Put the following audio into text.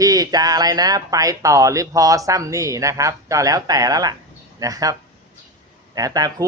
ที่จะอะไรนะไปต่อหรือพอซ้ำนี่นะครับ ก็แล้วแต่แล้วล่ะนะครับ นะแต่ครู